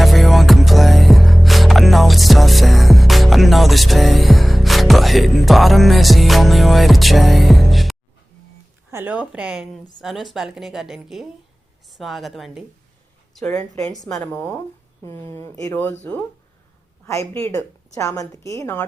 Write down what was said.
Everyone complain. I know it's tough and I know there's pain, but hitting bottom is the only way to change. Hello friends, Anu's balcony గార్డెన్కి స్వాగతం అండి. చూడండి friends, మనము ఈరోజు hybrid చామంతికి నాటు.